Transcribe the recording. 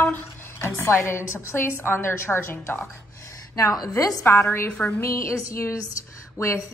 And slide it into place on their charging dock. Now, this battery for me is used with